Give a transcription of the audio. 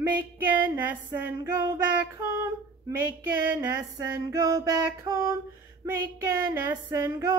Make an S and go back home. Make an S and go back home. Make an S and go.